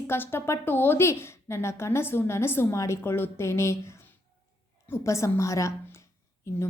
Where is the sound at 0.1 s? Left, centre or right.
Left.